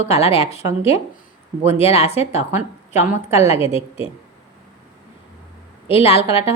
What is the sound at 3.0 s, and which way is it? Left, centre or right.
Speech, centre.